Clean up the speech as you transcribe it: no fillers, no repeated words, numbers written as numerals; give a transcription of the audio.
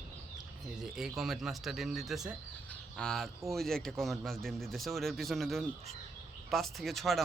এই যে এই কমেট মাছটা ডিম দিতেছে, আর ওই যে একটা কমেট মাছ ডিম দিতেছে, ওটার পিছনে ধরুন 5 থেকে 6টা।